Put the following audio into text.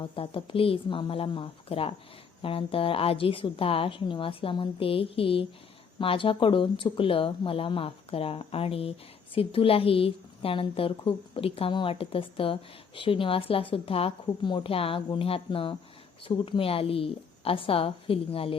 होता, तर प्लीज आम्हाला माफ करा. त्यानंतर आजीसुद्धा श्रीनिवासला म्हणते की माझ्याकडून चुकलं, मला माफ करा. आणि सिद्धूलाही त्यानंतर खूप रिकामं वाटत असतं. श्रीनिवासलासुद्धा खूप मोठ्या गुन्ह्यातनं सूट मिळाली असा फिलिंग आले.